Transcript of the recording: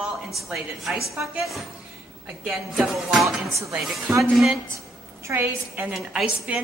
Insulated ice bucket, again, double wall insulated condiment trays, and an ice bin.